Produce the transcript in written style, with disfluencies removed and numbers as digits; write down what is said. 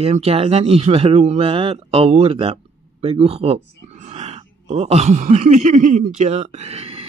قایم کردن این ور اونور آوردم. بگو خب آوردیم اینجا.